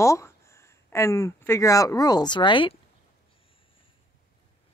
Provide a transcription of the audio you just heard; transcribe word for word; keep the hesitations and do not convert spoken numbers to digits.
And figure out rules, right?